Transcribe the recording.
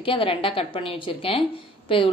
அதை ரெண்டாக கட் பண்ணி வச்சுருக்கேன். இப்போ இது